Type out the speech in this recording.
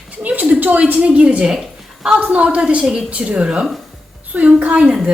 Şimdi yumuşadıkça o içine girecek. Altını orta ateşe geçiriyorum. Suyum kaynadı.